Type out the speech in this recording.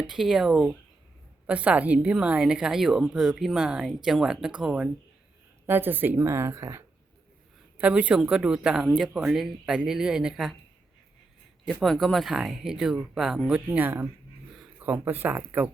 เที่ยว ปราสาทหินพิมายนะคะ อยู่อำเภอพิมาย จังหวัดนครราชสีมาค่ะ ท่านผู้ชมก็ดูตามยะพรไปเรื่อยๆนะคะ ยะพรก็มาถ่ายให้ดูความงดงาม ของปราสาทเ